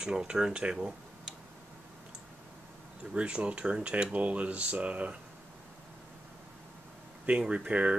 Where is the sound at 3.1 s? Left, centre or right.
Right.